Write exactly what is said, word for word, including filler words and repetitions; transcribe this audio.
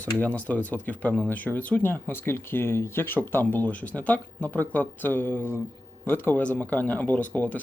Я на сто відсотків впевнений, що відсутня, оскільки якщо б там було щось не так, наприклад, е, виткове замикання або розколоти.